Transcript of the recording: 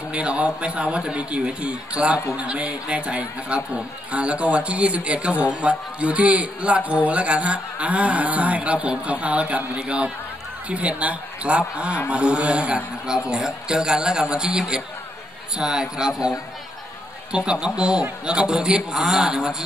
พรุ่งนี้เราก็ไม่ทราบว่าจะมีกี่เวที ครับ ผมยังไม่แน่ใจนะครับผม แล้วก็วันที่ 21 ครับผมอยู่ที่ลาดโพแล้วกันฮะ ใช่ครับผมคร่าวๆแล้วกันวันนี้ก็พี่เพชรนะครับ มาดูด้วยแล้วกันนะครับผม เดี๋ยวเจอกันแล้วกันวันที่ 21 ใช่ครับผม พบกับน้องโบแล้ว กับเบิร์ทิพย์ในวันที่